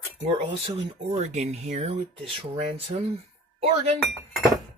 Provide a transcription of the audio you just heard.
We're also in Oregon here with this Ransom. Oregon!